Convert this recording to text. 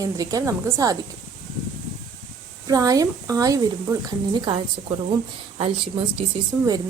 നിയന്ത്രിക്കാൻ നമുക്ക് സാധിക്കും. പ്രായം ആയി വരുമ്പോൾ കണ്ണിന് കാഴ്ചക്കുറവും അൽഷിമേഴ്സ് ഡിസീസും വരുന്ന.